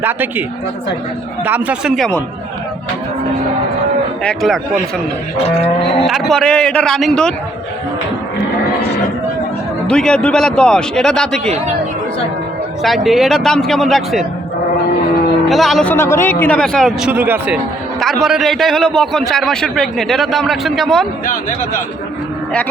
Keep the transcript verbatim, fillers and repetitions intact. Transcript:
দাঁতে কি? দাম চাচ্ছেন কেমন? এক লাখ পঞ্চান্ন। তারপরে এটা রানিং দুধ দুই কে- দুই বেলা দশ। এটা দাঁতে কি? সাইড। এটার দাম কেমন রাখছেন? তাহলে আলোচনা করে কিনা বেচার সুযোগ আছে। তারপরে এটাই হলো বকন, চার মাসের প্রেগনেন্ট। এটার দাম রাখছেন কেমন? এক।